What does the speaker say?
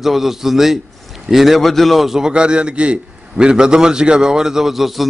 వస్తుంది. ఈ నేపథ్యంలో శుభకార్యానికి మీరు పెద్ద మనిషిగా వ్యవహరించవలసి వస్తుంది.